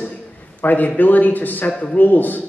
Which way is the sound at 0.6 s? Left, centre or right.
Left.